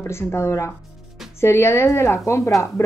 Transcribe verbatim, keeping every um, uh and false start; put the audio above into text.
Presentadora. Sería desde la compra.